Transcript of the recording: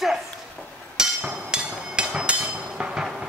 Exist.